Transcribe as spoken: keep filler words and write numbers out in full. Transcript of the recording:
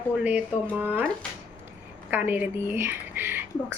হলে তোমার কানের দিয়ে। বক্স।